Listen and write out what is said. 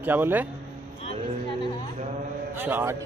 क्या बोले? अच्छा।